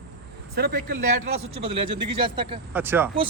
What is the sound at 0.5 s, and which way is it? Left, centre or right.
Speech, right.